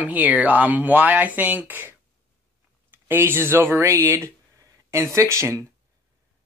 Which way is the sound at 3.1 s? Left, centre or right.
Right.